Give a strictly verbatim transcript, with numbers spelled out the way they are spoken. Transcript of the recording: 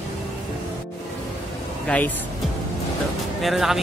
Guys, ito, meron na kami.